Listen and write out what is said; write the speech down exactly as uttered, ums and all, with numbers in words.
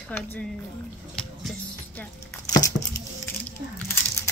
Cards in this deck.